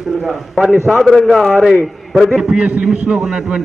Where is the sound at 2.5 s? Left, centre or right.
Right.